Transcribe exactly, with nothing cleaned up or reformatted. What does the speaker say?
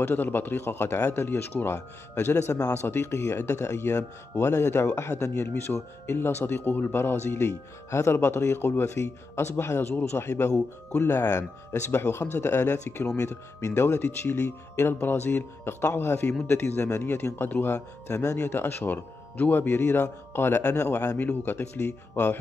وجد البطريق قد عاد ليشكره، فجلس مع صديقه عدة أيام ولا يدع أحدا يلمسه إلا صديقه البرازيلي. هذا البطريق الوفي أصبح يزور صاحبه كل عام، يسبح خمسة آلاف كيلومتر من دولة تشيلي إلى البرازيل، يقطعها في مدة زمنية قدرها ثمانية أشهر. جوا بيريرا قال: أنا أعامله كطفلي.